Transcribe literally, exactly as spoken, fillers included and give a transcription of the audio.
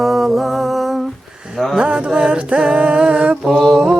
Над вертепом.